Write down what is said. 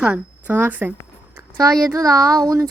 전학생. 자, 얘들아, 오늘.